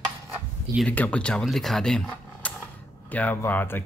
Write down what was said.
ये लेके आपको चावल दिखा दें, क्या बात है।